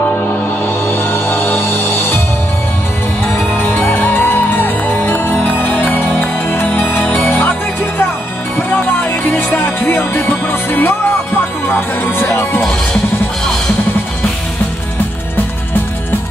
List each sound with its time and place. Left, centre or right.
0.8 s music: left
3.3 s music: left
8.7 s music: left
12.0 s music: left